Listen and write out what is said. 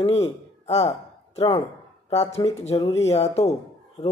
આ ત્રણ પ્રાથમિક જરૂરિયાતો.